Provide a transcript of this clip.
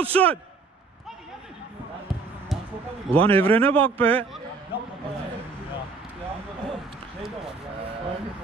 Olsun. Ulan evrene bak be.